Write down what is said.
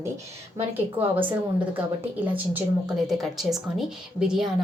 మనకి ఎక్కువ అవసరం ఉండదు కాబట్టి ఇలా చిన్న చిన్న ముక్కలు అయితే కట్ చేసుకొని బిర్యానీ.